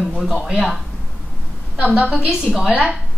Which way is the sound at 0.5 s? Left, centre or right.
Centre.